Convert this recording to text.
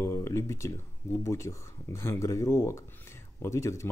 Любитель глубоких гравировок. Вот видите, вот эти